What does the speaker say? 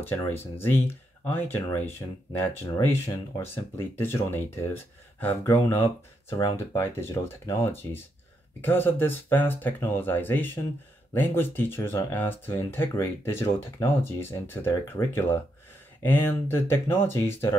Generation Z, I generation, Net generation, or simply digital natives, have grown up surrounded by digital technologies. Because of this fast technologization, language teachers are asked to integrate digital technologies into their curricula. And the technologies that